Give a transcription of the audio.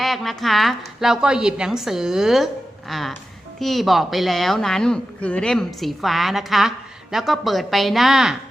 แรกนะคะ เราก็หยิบหนังสือ ที่บอกไปแล้วนั้นคือเล่มสีฟ้านะคะ แล้วก็เปิดไปหน้า